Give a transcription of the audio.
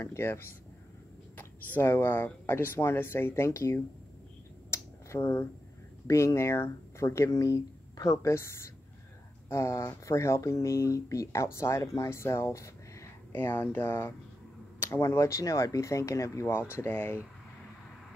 Gifts. So I just want to say thank you for being there, for giving me purpose, for helping me be outside of myself. And I want to let you know I'd be thinking of you all today.